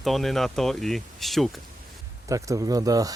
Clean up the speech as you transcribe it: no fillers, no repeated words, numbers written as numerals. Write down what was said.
Tony na to i ściółkę. Tak to wygląda.